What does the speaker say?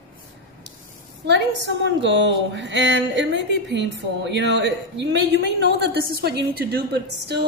Letting someone go, and it may be painful, you know, you may know that this is what you need to do, but still.